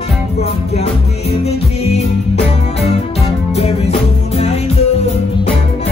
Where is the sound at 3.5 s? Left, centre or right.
Centre.